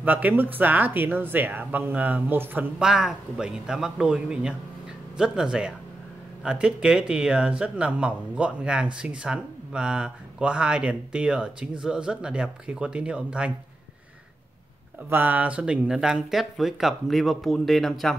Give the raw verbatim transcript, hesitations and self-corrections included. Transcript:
Và cái mức giá thì nó rẻ bằng một phần ba của bảy nghìn tám Mark đôi quý vị nhé. Rất là rẻ. À, thiết kế thì rất là mỏng, gọn gàng, xinh xắn và có hai đèn tia ở chính giữa rất là đẹp khi có tín hiệu âm thanh. Và Xuân Đỉnh đang test với cặp Liverpool D năm trăm.